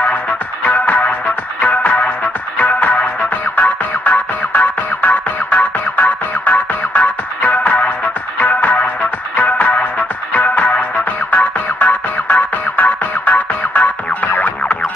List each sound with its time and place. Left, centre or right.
0.7 s music: left
10.3 s music: left